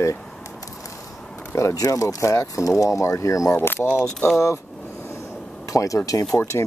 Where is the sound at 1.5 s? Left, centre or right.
Left.